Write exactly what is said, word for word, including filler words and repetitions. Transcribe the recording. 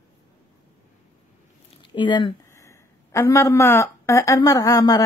إذا المرمى المرعى.